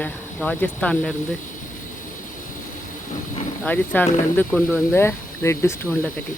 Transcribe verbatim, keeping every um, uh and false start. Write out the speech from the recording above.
ராஜஸ்தான்லேருந்து ராஜஸ்தான்லேருந்து கொண்டு வந்த ரெட்டு ஸ்டோனில் கட்டி.